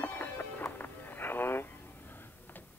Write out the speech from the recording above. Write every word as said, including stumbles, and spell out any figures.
Hello?